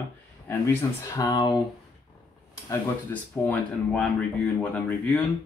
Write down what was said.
And reasons how I got to this point and why I'm reviewing what I'm reviewing.